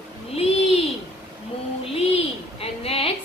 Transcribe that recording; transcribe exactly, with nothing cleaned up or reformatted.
Lee, Mooli. And next.